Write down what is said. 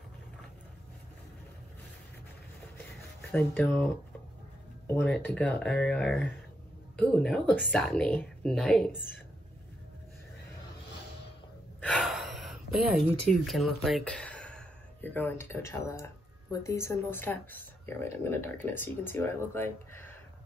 Because I don't want it to go everywhere. Ooh, now it looks satiny. Nice. But yeah, you too can look like you're going to Coachella with these simple steps. Here, wait, I'm gonna darken it so you can see what I look like.